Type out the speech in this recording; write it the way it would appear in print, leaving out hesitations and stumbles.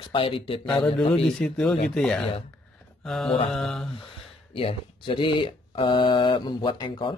Expiry date-nya. Taruh dulu di situ gitu ya. Iya. Murah. Iya, jadi membuat anchor.